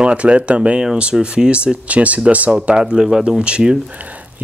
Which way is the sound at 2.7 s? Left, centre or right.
Right.